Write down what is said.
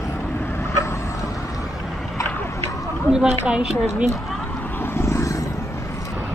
Hindi ba na tayo, Sherwin?